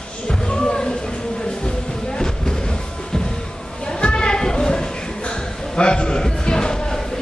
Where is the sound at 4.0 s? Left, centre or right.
Left.